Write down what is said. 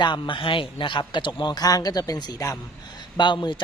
ดำมาให้นะครับ กระจกมองข้างก็จะเป็นสีดำเบ้ามือ